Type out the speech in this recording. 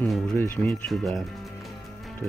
Уже изменить сюда. То